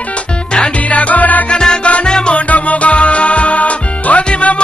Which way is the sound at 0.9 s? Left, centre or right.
Left.